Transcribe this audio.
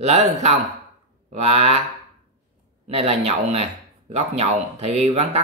Lớn hơn 0 và này là nhọn này, góc nhọn thì ghi vắn tắt.